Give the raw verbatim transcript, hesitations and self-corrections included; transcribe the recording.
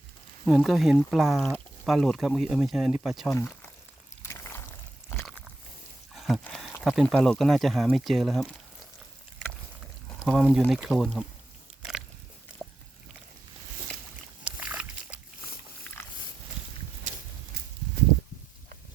เหมือนก็เห็นปลาปลาโหลดครับเมื่อกี้เออไม่ใช่อันนี้ปลาช่อน ถ้าเป็นปลาโหลดก็น่าจะหาไม่เจอแล้วครับ เพราะว่ามันอยู่ในโคลนครับ